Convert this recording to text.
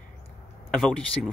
A voltage signal.